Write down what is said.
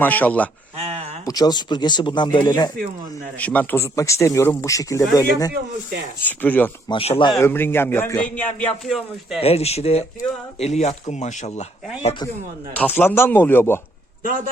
Maşallah. He. Bu çalı süpürgesi bundan böyle ne? Ben yapıyorum onları. Şimdi ben tozutmak istemiyorum. Bu şekilde Ben böyle ne? yapıyorum işte. Süpürüyorsun. Maşallah ömringem yapıyor. Ömrengem yapıyormuş işte. Her işi de Yapıyor. eli yatkın maşallah. Bakın Ben yapıyorum onları. Taflandan mı oluyor bu? Daha.